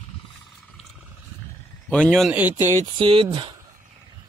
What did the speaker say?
Onion 88 seed.